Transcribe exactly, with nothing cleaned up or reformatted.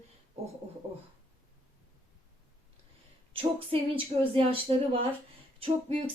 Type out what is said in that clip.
Oh oh oh. Çok sevinç gözyaşları var. Çok büyük.